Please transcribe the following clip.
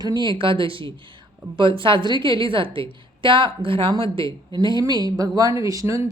उठणी एकादशी साजरी केली जाते त्या घरामध्ये नेहमी भगवान विष्णूंचा.